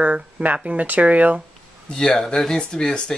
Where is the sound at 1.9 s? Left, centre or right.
Left.